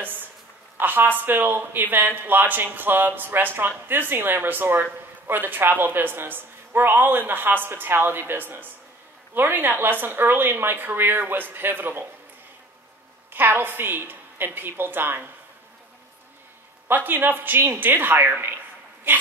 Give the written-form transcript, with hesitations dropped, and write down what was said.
A hospital, event, lodging, clubs, restaurant, Disneyland Resort, or the travel business. We're all in the hospitality business. Learning that lesson early in my career was pivotal. Cattle feed and people dine. Lucky enough, Gene did hire me.